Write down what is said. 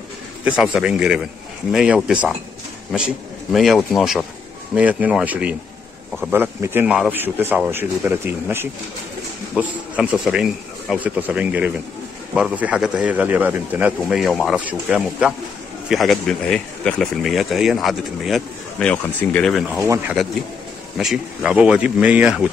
79 جريفن، 109، ماشي، 112، 122، واخد بالك، 200 معرفش و29 و30، ماشي. بص 75 أو 76 جريفن. برضه في حاجات اهي غالية بقى ب 200 و100 ومعرفش وكام وبتاع. في حاجات اهي داخله في الميات اهي، عدت الميات، 150 جريفن اهو الحاجات دي، ماشي. العبوه دي ب 100.